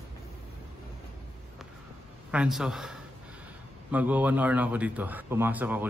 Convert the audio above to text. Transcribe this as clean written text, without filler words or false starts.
And so, magwa 1 hour na ako dito. Pumasok ako.